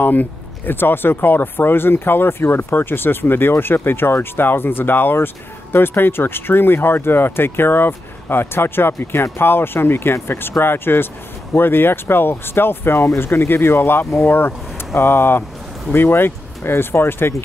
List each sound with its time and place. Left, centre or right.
0.0 s speech: left